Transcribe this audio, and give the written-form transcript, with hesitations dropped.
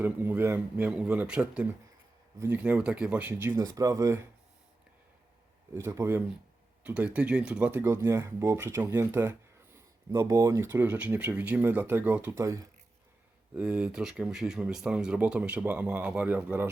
Którym miałem umówione przed tym, wyniknęły takie właśnie dziwne sprawy. Że tak powiem, tutaj tydzień, tu 2 tygodnie było przeciągnięte, no bo niektórych rzeczy nie przewidzimy, dlatego tutaj troszkę musieliśmy stanąć z robotą, jeszcze była awaria w garażu.